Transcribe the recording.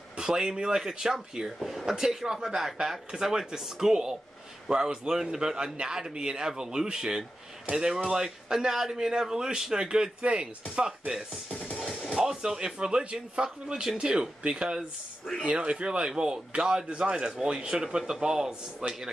Playing me like a chump here. I'm taking off my backpack because I went to school where I was learning about anatomy and evolution, and they were like, anatomy and evolution are good things. Fuck this. Also, if religion, fuck religion too. Because, you know, if you're like, well, God designed us, well, you should have put the balls, like, in a